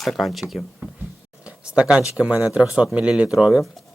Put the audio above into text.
Стаканчиків. Стаканчики в мене 300 мл.